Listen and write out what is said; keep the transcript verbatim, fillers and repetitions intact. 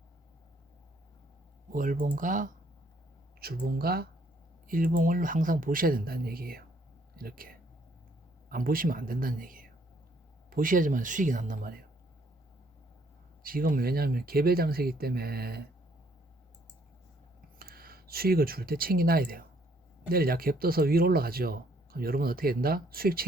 월봉과 주봉과 일봉을 항상 보셔야 된다는 얘기예요. 이렇게 안 보시면 안 된다는 얘기예요. 보셔야지만 수익이 난단 말이에요. 지금 왜냐하면 개별 장세이기 때문에 수익을 줄 때 챙겨놔야 돼요. 내일 약 갭 떠서 위로 올라가죠. 그럼 여러분 어떻게 된다? 수익 챙.